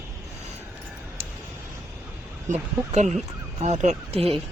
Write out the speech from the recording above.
இந்த பூக்கள்.